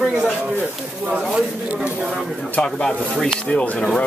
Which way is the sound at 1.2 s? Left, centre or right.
Centre.